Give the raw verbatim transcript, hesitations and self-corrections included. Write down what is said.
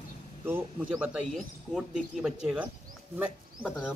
तो मुझे बताइए। कोट देखिए बच्चे का, मैं बता।